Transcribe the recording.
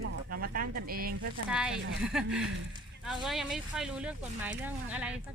เรามาตั้งกันเองเพื่อสนับสนุน เราก็ยังไม่ค่อยรู้เรื่องกฎหมายเรื่องอะไรสัก